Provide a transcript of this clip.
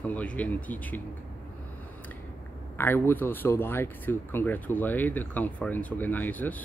Technology and Teaching. I would also like to congratulate the conference organizers.